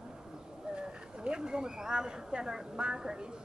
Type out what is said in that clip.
Een heel bijzonder verhalenverteller, maker is.